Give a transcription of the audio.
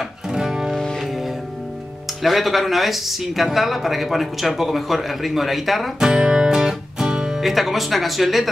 La voy a tocar una vez sin cantarla para que puedan escuchar un poco mejor el ritmo de la guitarra. Esta, como es una canción lenta,